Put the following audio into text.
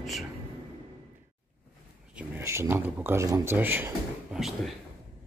Idziemy jeszcze na dół, pokażę wam coś. Patrz ty.